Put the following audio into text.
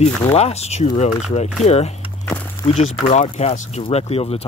These last two rows right here, we just broadcast directly over the top.